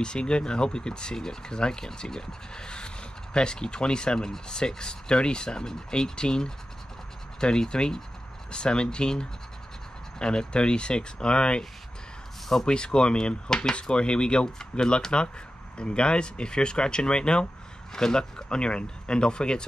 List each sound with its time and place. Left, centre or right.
0.0 s speech: left
12.6 s speech: left